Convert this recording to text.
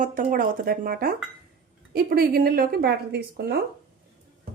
మొత్తం కూడా అవుతుంది అనమాట. ఇప్పుడు ఈ గిన్నెలోకి బ్యాటర్ తీసుకుందాం.